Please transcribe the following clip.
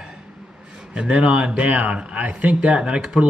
And then on down. I think that, and then I could put a